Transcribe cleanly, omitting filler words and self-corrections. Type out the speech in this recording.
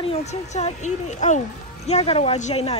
On TikTok, eat it. Oh, y'all gotta watch Jay Knight.